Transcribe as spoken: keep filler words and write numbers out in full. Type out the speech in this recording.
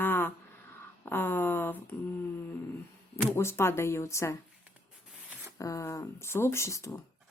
А, м, ну, ось падає оце е, сообщество.